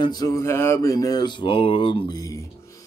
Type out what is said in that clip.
Of happiness for me.